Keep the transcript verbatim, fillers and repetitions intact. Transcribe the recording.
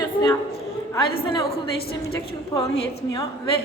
Ya. Ayrıca seni okul değiştirmeyecek çünkü puanı yetmiyor ve